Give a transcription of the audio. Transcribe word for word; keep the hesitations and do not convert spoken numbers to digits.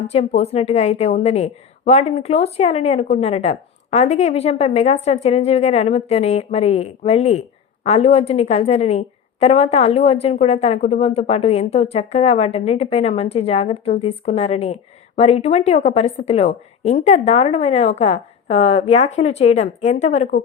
మద్యం పోసినట్టుగా అయితే ఉందని, వాటిని క్లోజ్ చేయాలని అనుకుంటున్నారట. అందుకే ఈ విషయంపై మెగాస్టార్ చిరంజీవి గారి అనుమతితోనే మరి వెళ్ళి అల్లు అర్జున్ని కలిశారని, తర్వాత అల్లు అర్జున్ కూడా తన కుటుంబంతో పాటు ఎంతో చక్కగా వాటన్నిటిపైన మంచి జాగ్రత్తలు తీసుకున్నారని, మరి ఇటువంటి ఒక పరిస్థితిలో ఇంత దారుణమైన ఒక వ్యాఖ్యలు చేయడం ఎంతవరకు